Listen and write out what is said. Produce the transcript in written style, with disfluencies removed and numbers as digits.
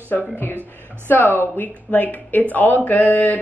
So confused. So we like, it's all good.